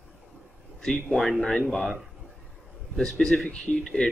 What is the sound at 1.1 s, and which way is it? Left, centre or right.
Speech, centre.